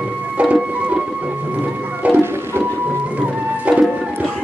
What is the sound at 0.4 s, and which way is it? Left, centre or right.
Printer, centre.